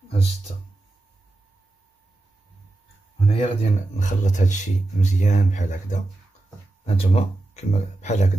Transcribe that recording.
ها 6. هنايا غادي نخلط هادشي مزيان بحال هكذا، هانتوما كما بحال هكذا.